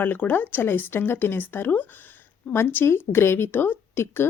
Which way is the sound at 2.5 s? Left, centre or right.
Left.